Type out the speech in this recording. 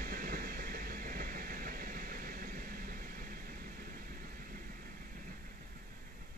(no speech)